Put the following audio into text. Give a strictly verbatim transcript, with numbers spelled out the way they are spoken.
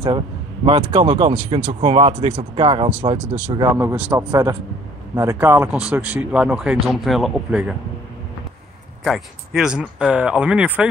Hebben. Maar het kan ook anders. Je kunt ze ook gewoon waterdicht op elkaar aansluiten. Dus we gaan nog een stap verder naar de kale constructie waar nog geen zonnepanelen op liggen. Kijk, hier is een uh, aluminium frame.